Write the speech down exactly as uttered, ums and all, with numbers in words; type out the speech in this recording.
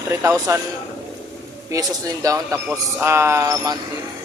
three thousand pesos din down, tapos ah, monthly.